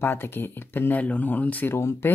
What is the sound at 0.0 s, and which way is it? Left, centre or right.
Speech, left.